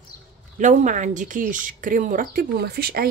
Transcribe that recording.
لو ما عندكيش كريم مرطب ومفيش اي.